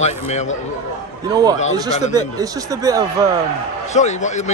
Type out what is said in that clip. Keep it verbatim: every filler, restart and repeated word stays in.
Me, You know what? It's just a bit. It's just a bit of. Um... Sorry, what I mean.